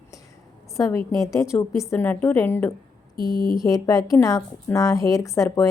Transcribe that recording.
So వీటిని అయితే చూపిస్తున్నట్టు రెండు ఈ హెయిర్ ప్యాక్కి నాకు నా హెయిర్కి సరిపోయే.